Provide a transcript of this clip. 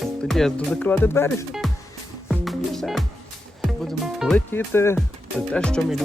Тоді я буду закривати двері. І все. Будемо летіти. Це те, що ми любимо.